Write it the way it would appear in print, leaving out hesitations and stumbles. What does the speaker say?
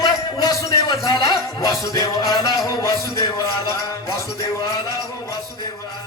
वासुदेव झाला, वासुदेव आला हो वासुदेव आला, वासुदेव आला हो वासुदेव आला.